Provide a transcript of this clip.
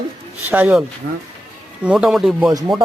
শাহিওয়াল। মোটামুটি বয়স মোটা।